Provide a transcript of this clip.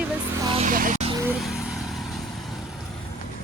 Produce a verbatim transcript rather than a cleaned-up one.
Was Taba'atur.